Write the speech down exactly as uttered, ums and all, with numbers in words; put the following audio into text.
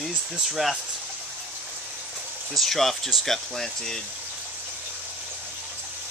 These, this raft, this trough just got planted.